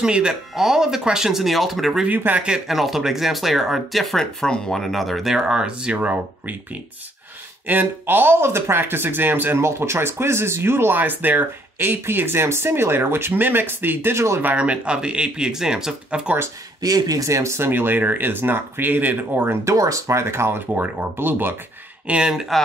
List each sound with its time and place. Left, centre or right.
0.0 s speech: centre
2.0 s speech: right
2.7 s speech: centre
5.9 s speech: right
7.6 s speech: right
14.4 s speech: right
16.8 s speech: right
17.6 s speech: right
19.6 s speech: right
20.7 s speech: right
22.0 s speech: centre